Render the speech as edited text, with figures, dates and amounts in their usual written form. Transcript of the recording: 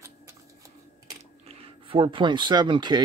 4.7K.